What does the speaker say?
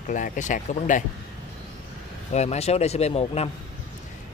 Là cái sạc có vấn đề. Rồi mã số DCP15.